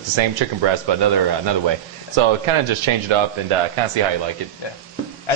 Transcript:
The same chicken breast, but another way. So kind of just change it up and kind of see how you like it. Yeah.